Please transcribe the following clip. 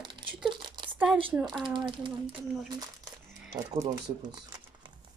Что ты ставишь? Ну, а, ладно, вам там норм. Откуда он сыпался?